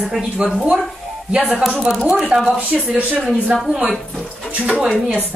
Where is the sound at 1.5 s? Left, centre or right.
Centre.